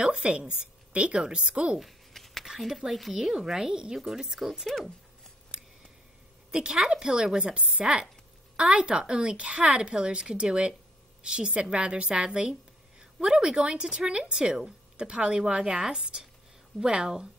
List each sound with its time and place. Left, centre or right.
0.0 s a woman's voice: right
1.8 s a sound: centre
2.4 s speech: centre
4.6 s speech: centre
6.5 s a woman's voice: centre